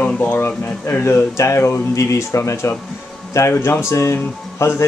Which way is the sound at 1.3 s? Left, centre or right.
Left.